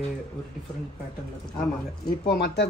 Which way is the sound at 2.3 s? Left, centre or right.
Left.